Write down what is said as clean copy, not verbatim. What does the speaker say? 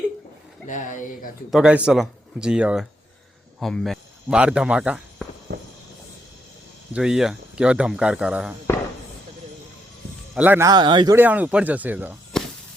તો ગાઈસ, ચલો જઈએ હવે. હમે બાર ધમાકા જોઈએ, કેવો ધમકાર કરે છે. અલા ના, અહીં થોડી આવવાનું, ઉપર જશે તો.